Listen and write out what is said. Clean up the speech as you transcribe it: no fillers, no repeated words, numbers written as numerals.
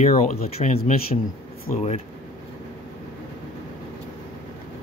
The transmission fluid.